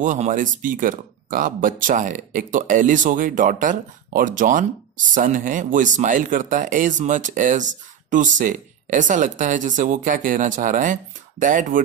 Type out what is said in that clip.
वो हमारे स्पीकर का बच्चा है। एक तो एलिस हो गई डॉटर और जॉन सन है। वो स्माइल करता है as much as to say, ऐसा लगता है जैसे वो क्या कहना चाह रहा है, that would.